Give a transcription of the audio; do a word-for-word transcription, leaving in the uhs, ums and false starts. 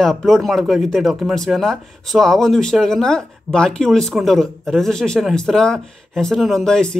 Upload ಮಾಡಬೇಕಾಗುತ್ತೆ ಡಾಕ್ಯುಮೆಂಟ್ಸ್ಗಳನ್ನ. So ಆ ಒಂದು ವಿಷಯಗಳನ್ನ ಬಾಕಿ ಉಳಿಸ್ಕೊಂಡವರು ರಿಜಿಸ್ಟ್ರೇಷನ್ ಹೆಸರ ಹೆಸರನ್ನು ನೋಂದಾಯಿಸಿ.